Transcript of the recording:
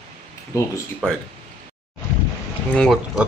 Долго закипает. Ну вот,